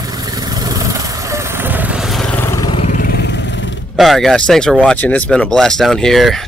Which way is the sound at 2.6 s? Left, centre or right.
Centre.